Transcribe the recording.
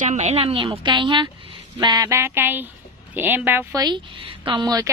175.000 một cây ha. Và 3 cây thì em bao phí. Còn 10 cây.